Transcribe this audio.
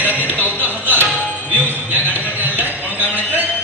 13 ते 14,000 व्ह्यूज या गाण्यासाठी आलेला आहे. म्हणून काय म्हणायचंय?